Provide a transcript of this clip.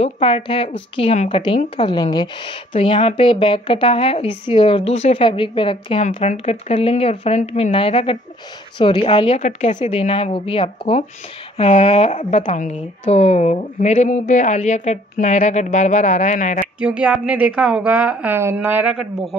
Part है उसकी हम कटिंग कर लेंगे। तो यहाँ पे बैक कटा है, इसी और दूसरे फैब्रिक पे रख के हम फ्रंट कट कर लेंगे। और फ्रंट में Naira cut, sorry Alia cut कैसे देना है वो भी आपको बताऊंगी। तो मेरे मुंह पे आलिया कट नायरा कट बार बार आ रहा है, नायरा, क्योंकि आपने देखा होगा नायरा कट बहुत।